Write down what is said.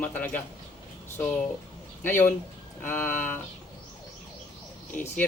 Talaga. So, ngayon, i-share.